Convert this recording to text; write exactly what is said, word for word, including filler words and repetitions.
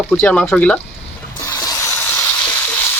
কুচিয়ার মাংসগুলা।